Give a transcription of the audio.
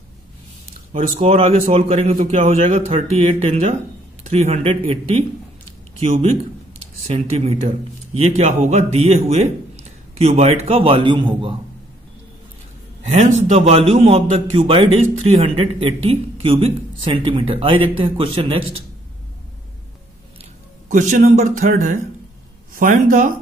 और इसको और आगे सॉल्व करेंगे तो क्या हो जाएगा, 38 10 जा 380 क्यूबिक सेंटीमीटर। ये क्या होगा, दिए हुए क्यूबाइड का वॉल्यूम होगा। Hence the volume of the cuboid is 380 cubic centimetre. आइए देखते हैं question next. Question number third है, find the